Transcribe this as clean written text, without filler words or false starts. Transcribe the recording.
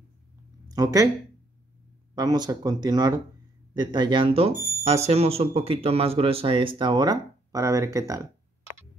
Ok, vamos a continuar detallando. Hacemos un poquito más gruesa esta ahora para ver qué tal.